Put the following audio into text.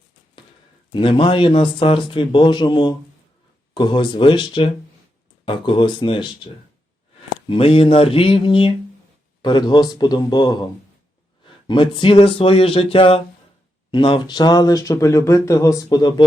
Немає на Царстві Божому когось вище, а когось нижче. Ми є на рівні перед Господом Богом. Ми ціле своє життя навчали, щоб любити Господа Бога.